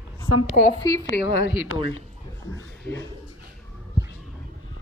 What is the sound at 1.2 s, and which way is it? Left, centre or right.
Speech, left.